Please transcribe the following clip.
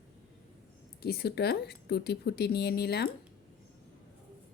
কিছুটা টুটি ফুটি নিয়ে নিলাম।